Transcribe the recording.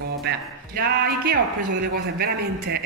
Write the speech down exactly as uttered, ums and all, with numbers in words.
Da Ikea ho preso delle cose veramente.